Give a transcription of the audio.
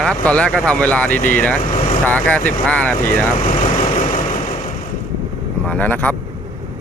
ครับตอนแรกก็ทำเวลาดีๆนะช้าแค่15 นาทีนะครับ มาแล้วนะครับ